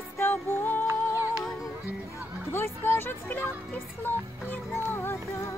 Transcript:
С тобой. Твой скажет взгляд, и слов не надо.